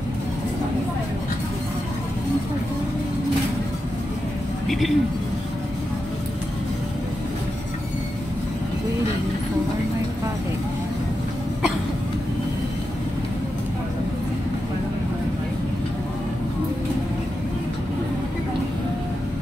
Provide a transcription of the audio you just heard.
Waiting for my package.